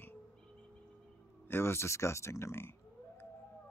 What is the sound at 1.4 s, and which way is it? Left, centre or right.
Speech, left.